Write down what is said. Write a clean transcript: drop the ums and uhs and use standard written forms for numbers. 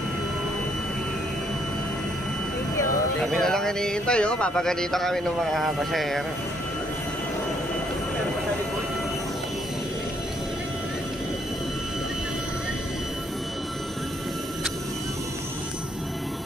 Kami na lang hinihintay, oh. Papagalitan kami ng mga pasahero.